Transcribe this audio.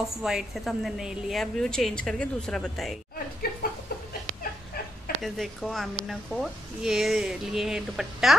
Of white थे तो हमने नहीं लिया, अभी वो चेंज करके दूसरा बताएगी। ये देखो आमीना को ये लिए है दुपट्टा।